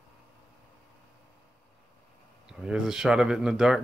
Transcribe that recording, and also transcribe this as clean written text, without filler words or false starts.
Here's a shot of it in the dark,